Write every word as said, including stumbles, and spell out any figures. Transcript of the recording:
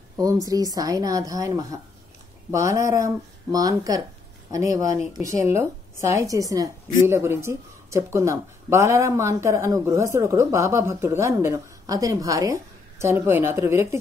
ఓం శ్రీ సాయినాథాయ నమః. బాలారాం మాన్కర్ అనేవాని విషయంలో సాయి చేసిన లీల గురించి చెప్పుకుందాం. బాలారాం మాన్కర్ అను గృహస్థుడొకడు బాబా భక్తుడుగా నుండెను. అతని భార్య చనిపోయిన అతడు విరక్తి.